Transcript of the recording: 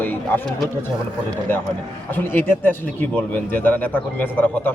এই আসনগুলো তো হচ্ছে এখনো পর্যন্ত দেওয়া হয়নি। আসলে এটাতে আসলে কি বলবেন যে যারা নেতাকর্মী আছে তারা হতাশ?